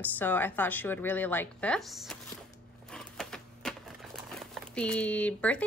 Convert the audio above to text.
So I thought she would really like this. The birthday